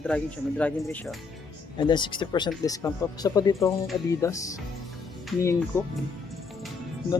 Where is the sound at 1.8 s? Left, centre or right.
Centre.